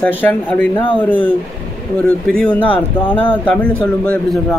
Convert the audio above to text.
Session அப்படின்னா ஒரு பிரிவுன்னு தான் அர்த்தம். ஆனால் தமிழில் சொல்லும்போது எப்படி சொல்கிறாங்க?